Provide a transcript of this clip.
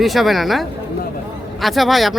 20 হবে না? না। আচ্ছা ভাই, আপনার।